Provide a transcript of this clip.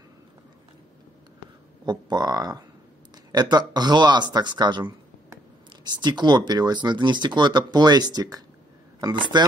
Опа. Это глаз, так скажем. Стекло переводится. Но это не стекло, это пластик. Understand?